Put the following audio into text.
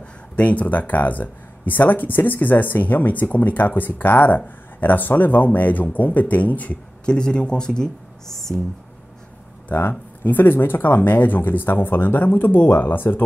Dentro da casa. E se eles quisessem realmente se comunicar com esse cara, era só levar um médium competente que eles iriam conseguir sim. Tá? Infelizmente, aquela médium que eles estavam falando era muito boa. Ela acertou.